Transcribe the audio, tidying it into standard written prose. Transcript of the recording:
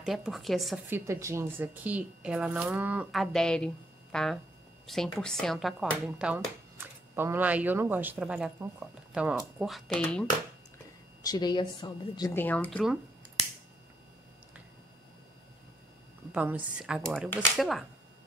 Até porque essa fita jeans aqui, ela não adere, tá? 100% à cola. Então, vamos lá. E eu não gosto de trabalhar com cola. Então, ó, cortei, tirei a sobra de dentro. Vamos, agora eu vou selar.